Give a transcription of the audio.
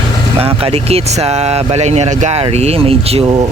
Mga kadikit, sa balay nira Gary, medyo